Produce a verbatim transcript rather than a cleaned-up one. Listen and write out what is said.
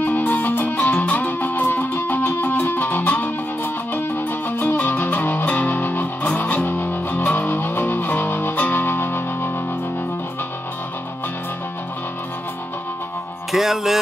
Can't live.